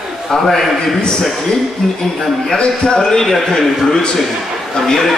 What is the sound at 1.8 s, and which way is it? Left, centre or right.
Speech, centre.